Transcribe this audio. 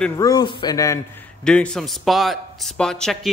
Roof and then doing some spot checking.